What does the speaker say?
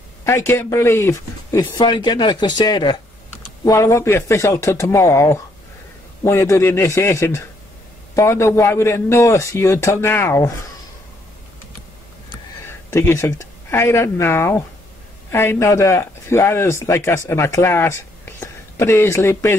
I can't believe we finally get another Crusader. Well, it won't be official till tomorrow, when you do the initiation. But I wonder why we didn't notice you until now. Diggy shrugged. I don't know. I know there are a few others like us in our class, but they're usually busy.